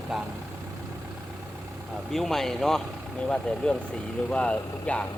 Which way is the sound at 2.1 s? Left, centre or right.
Centre.